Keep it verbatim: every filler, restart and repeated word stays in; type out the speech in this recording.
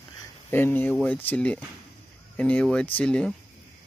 N E white chilli, N E white chilli.